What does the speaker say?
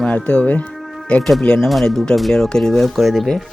মারতে হবে। একটা প্লেয়ার না, মানে দুটা প্লেয়ার ওকে রিভাইভ করে দেবে।